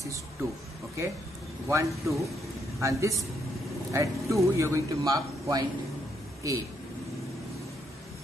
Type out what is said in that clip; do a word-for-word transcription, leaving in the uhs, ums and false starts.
Is two. Okay, one, two, and this at two you are going to mark point A.